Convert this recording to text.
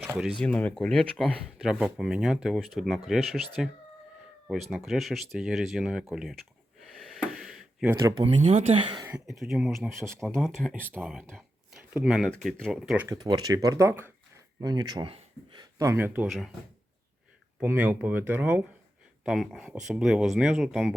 Резинове колечко треба поміняти ось тут на кришечці. Ось на кришечці є резинове колечко. Його треба поміняти, і тоді можна все складати і ставити. Тут в мене такий трошки творчий бардак, ну нічого. Там я теж помив, повитирав. Там особливо знизу, там.